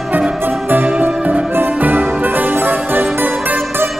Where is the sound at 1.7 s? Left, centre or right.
Right.